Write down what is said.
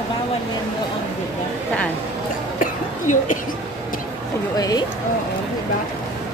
Bawal yan doon, di ba? Saan? UAE. Sa UAE? Oo, di ba?